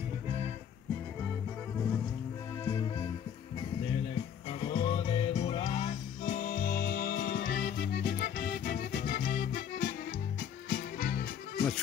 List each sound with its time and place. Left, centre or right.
2.6 s music: centre
4.5 s music: left